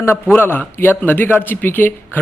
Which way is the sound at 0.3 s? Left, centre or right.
Left.